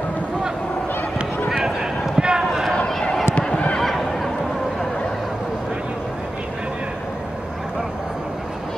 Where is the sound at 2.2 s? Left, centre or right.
Centre.